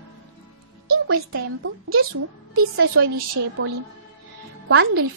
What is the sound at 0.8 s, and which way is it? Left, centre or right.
Music, right.